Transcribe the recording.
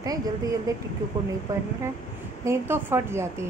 हैं, जल्दी जल्दी टिक्की को नहीं पहनना है, नहीं तो फट जाती है।